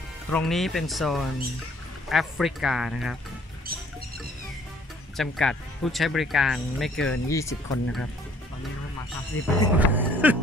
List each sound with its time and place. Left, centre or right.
0.3 s speech: centre
5.1 s speech: centre
9.3 s speech: left
9.8 s speech: centre